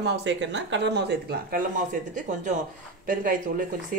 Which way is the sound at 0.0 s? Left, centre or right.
Right.